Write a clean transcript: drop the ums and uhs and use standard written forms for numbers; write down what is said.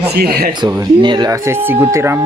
So, ni adalah sesi gunting rambut.